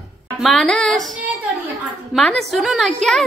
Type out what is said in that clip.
मानस, मानस सुनो ना, क्या?